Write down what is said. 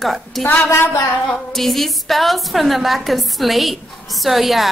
Got dizzy spells from the lack of sleep. So yeah.